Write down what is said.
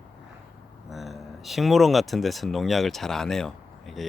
식물원 같은 데서 농약을 잘 안 해요. 이게.